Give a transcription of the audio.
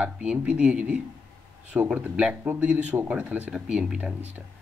আর PNP দিয়ে যদি show করে, ব্ল্যাক প্রোব দিয়ে যদি শো করে, তাহলে সেটা পিএনপি ট্রানজিস্টার।